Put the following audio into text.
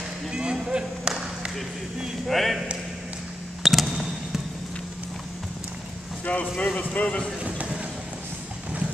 Ready? Let's go, let's move it, let's move it.